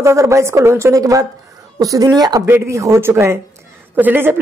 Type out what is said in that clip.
2022 को लॉन्च होने के बाद उसी दिन ये अपडेट भी हो चुका है। तो चलिए इस।